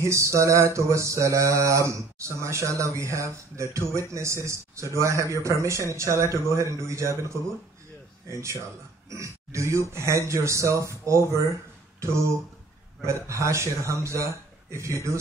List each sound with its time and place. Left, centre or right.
0.0 s mantra: right
13.0 s mantra: right
14.2 s speech: right